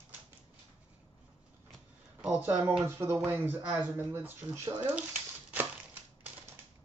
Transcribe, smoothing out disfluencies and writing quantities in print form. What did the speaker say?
All-time moments for the Wings, Yzerman, Lidstrom, Chelios.